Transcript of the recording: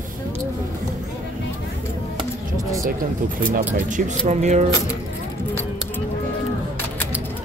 Just a second to clean up my chips from here.